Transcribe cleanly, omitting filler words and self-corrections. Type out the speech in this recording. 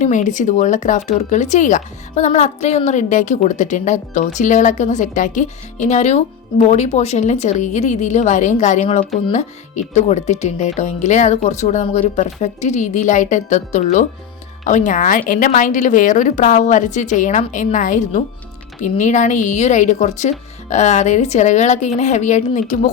മേടിച്ച് ഇതുപോലുള്ള ക്രാഫ്റ്റ് വർക്കുകൾ ചെയ്യുക. അപ്പോൾ നമ്മൾ അത്രയും ഒന്ന് റെഡിയാക്കി കൊടുത്തിട്ടുണ്ട് കേട്ടോ. ചില്ലകളൊക്കെ ഒന്ന് സെറ്റാക്കി. ഇനി ഒരു ബോഡി പോർഷനിലും ചെറിയ രീതിയിൽ വരയും കാര്യങ്ങളൊക്കെ ഒന്ന് ഇട്ട് കൊടുത്തിട്ടുണ്ട് കേട്ടോ. എങ്കിലേ അത് കുറച്ചുകൂടെ നമുക്കൊരു പെർഫെക്റ്റ് രീതിയിലായിട്ട് എത്തത്തുള്ളൂ. അപ്പോൾ ഞാൻ എന്റെ മൈൻഡിൽ വേറൊരു പ്രാവ് വരച്ച് ചെയ്യണം എന്നായിരുന്നു. പിന്നീടാണ് ഈ ഒരു ഐഡിയ കുറച്ച്, അതായത് ചിറകുകളൊക്കെ ഇങ്ങനെ ഹെവി ആയിട്ട് നിൽക്കുമ്പോൾ.